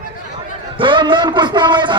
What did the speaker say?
दोन दोन कुस्त्या मैदान.